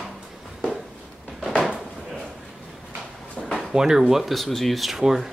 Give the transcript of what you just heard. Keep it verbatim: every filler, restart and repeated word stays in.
Wonder what this was used for.